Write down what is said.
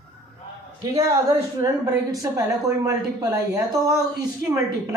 ठीक है। अगर स्टूडेंट ब्रैकेट से पहले कोई मल्टीप्लाई है तो वह इसकी मल्टीप्लाई।